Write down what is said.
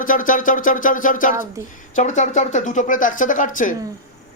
চারু চারু চারু চারু চারু চারু চারু চারু চারু চারু চারু, দুটো প্রেত একসাথে কাটছে।